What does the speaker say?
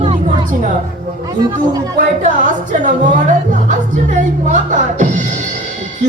করছি না, কিন্তু উপায়টা আসছে না মহারাজ, আসছে না এই মাথায়। কি?